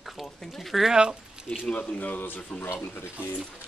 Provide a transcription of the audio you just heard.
Cool. Thank you for your help. You can let them know those are from Robin Hood Akeem.